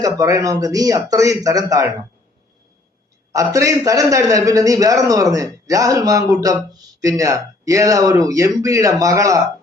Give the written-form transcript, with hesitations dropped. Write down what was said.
പറയണമെങ്കിൽ നീ അത്രയും തരം താഴണം. അത്രയും തരം താഴ്ന്നാൽ പിന്നെ നീ വേറെന്ന് പറഞ്ഞ് രാഹുൽ മാങ്കൂട്ടം പിന്നെ ഏതാ ഒരു MP-യുടെ മകള.